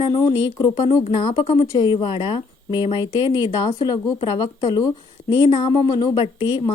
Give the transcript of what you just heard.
నీ కృపను జ్ఞాపకము చేయువాడా, మేమైతే నీ దాసులగు ప్రవక్తలు నీ నామమును బట్టి.